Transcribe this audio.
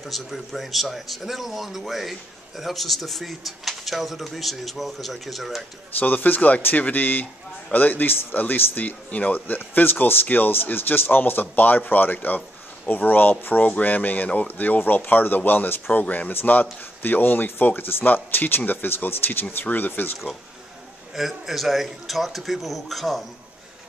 Happens to be brain science. And then along the way, that helps us defeat childhood obesity as well, because our kids are active. So the physical activity, or at least the, you know, the physical skills is just almost a byproduct of overall programming and the overall part of the wellness program. It's not the only focus. It's not teaching the physical, it's teaching through the physical. As I talk to people who come,